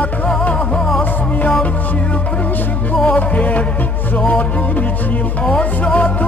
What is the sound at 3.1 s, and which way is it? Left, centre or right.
Music, left.